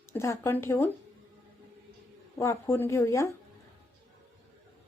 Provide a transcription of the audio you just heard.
झाकण ठेवून वाफवून घेऊया.